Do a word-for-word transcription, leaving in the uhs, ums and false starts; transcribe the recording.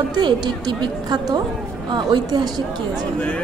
মধ্যে এটি একটি বিখ্যাত ঐতিহাসিক গির্জা।